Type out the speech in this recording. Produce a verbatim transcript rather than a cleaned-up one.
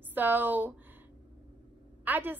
So I just